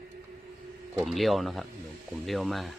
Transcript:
กลมเลี้ยวนะครับกลมเลี้ยวมา